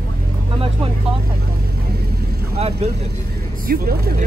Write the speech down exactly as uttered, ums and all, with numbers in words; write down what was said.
How much one cost like that? I built it. You built it?